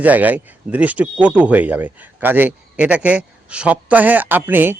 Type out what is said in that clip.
জায়গায় দৃষ্টি কটু হয়ে যাবে। কাজে এটাকে সপ্তাহে আপনি